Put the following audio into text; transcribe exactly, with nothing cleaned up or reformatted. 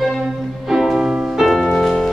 (no speech)